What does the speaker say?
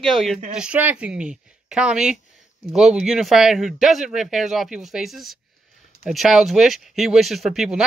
Go, you're distracting me. Kami, global unifier who doesn't rip hairs off people's faces. A child's wish. He wishes for people not.